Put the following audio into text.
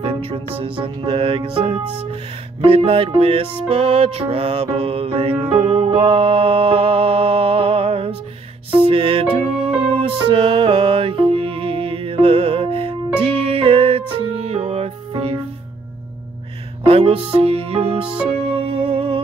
Entrances and exits, midnight whisper traveling the wires, seducer, healer, deity or thief. I will see you soon.